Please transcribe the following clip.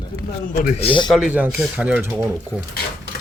끝나는 거를. 여기 헷갈리지 않게 단열 적어놓고.